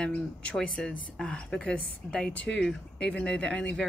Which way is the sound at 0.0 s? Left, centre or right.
Left.